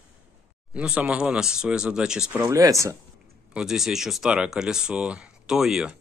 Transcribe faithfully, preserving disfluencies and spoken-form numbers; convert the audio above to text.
Ну, самое главное, со своей задачей справляется. Вот здесь еще старое колесо Тойо.